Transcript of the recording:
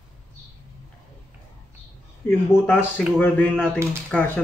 Yung butas, siguraduhin natin kasya.